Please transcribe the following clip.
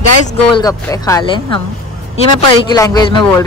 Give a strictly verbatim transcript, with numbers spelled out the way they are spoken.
Guys गोलगप्पे खा लें हम, ये मैं परी की लैंग्वेज में बोल रही।